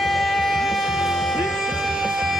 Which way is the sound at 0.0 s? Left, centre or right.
Centre.